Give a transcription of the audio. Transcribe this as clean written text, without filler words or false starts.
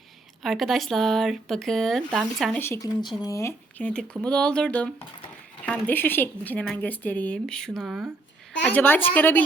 Arkadaşlar bakın, ben bir tane şeklin içine kinetik kumu doldurdum. Hem de şu şeklin içine hemen göstereyim. Şuna. Acaba çıkarabilir.